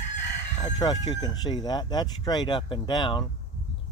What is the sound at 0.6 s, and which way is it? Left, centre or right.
Speech, centre.